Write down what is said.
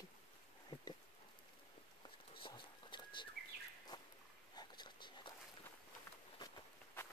入って。そうそう、こっちこっち。はい、こっちこっち。